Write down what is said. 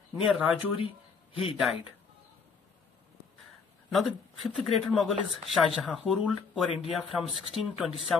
Near Rajouri he died. Now the fifth greater Mughal is Shah Jahan, who ruled over India from 1627